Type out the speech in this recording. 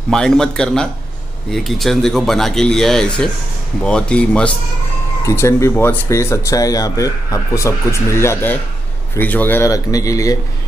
Mind मत करना, ये किचन देखो बना के लिया है ऐसे, बहुत ही मस्त किचन भी, बहुत स्पेस अच्छा है यहाँ पे, आपको सब कुछ मिल जाता है फ्रिज वगैरह रखने के लिए।